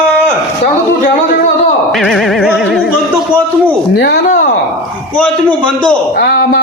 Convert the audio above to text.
તાર તો તું જાણો જેવડો હતો. પોચમું બનતો, પોચમું. ન્યાનો. પોચમું બનતો. આ.